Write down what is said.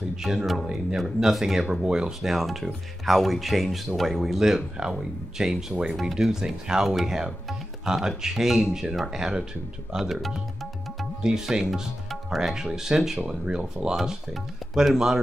Generally, nothing ever boils down to how we change the way we live, how we change the way we do things, how we have a change in our attitude to others. These things are actually essential in real philosophy. But in modern